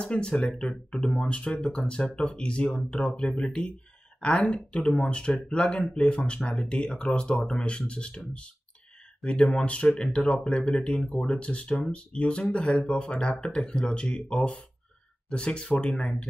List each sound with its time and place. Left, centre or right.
0.0 s speech: centre
9.2 s speech: left
15.2 s speech: centre